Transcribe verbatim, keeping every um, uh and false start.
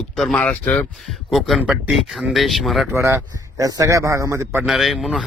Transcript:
उत्तर महाराष्ट्र, कोकणपट्टी, खानदेश, मराठवाडा या सगळ्या भागामध्ये पडणार आहे. म्हणून.